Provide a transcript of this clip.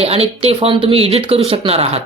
आणि ते फॉर्म तुम्ही एडिट करू शकणार आहात.